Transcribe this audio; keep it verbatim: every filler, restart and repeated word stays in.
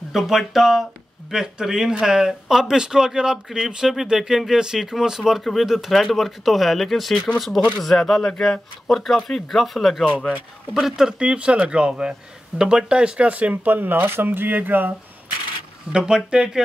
दुपट्टा बेहतरीन है। अब इसको अगर आप करीब से भी देखेंगे, sequence work with thread work तो है, लेकिन सीक्वेंस बहुत ज़्यादा लगा है और काफ़ी गफ लगा हुआ है और बड़ी तरतीब से लगा हुआ है। दुपट्टा इसका सिंपल ना समझिएगा। दुपट्टे के।